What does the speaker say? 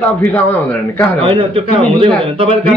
फिर्ता आउँदा हुँदैन नि, कहाँ होइन, त्यो कहाँ हुँदै हुँदैन। तपाईँले।